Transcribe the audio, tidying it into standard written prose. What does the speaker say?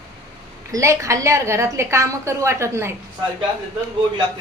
लय खाल्ल्यावर घरातले कामं करू वाटत नाही. सालटे असले तरच गोड लागते.